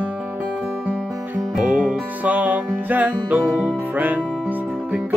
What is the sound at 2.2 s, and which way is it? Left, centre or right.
Music, right.